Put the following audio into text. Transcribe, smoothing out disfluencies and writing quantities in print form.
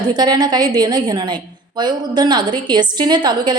अधिकाऱ्यांना काही देणं घेणं नाही. वयोवृद्ध नागरिक एसटीने तालुक्याला.